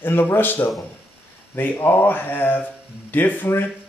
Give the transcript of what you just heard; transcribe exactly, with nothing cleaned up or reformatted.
And the rest of them. They all have different